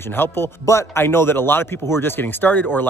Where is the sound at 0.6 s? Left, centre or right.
Left.